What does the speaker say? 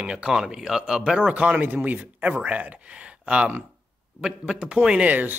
Economy, a better economy than we've ever had. But the point is,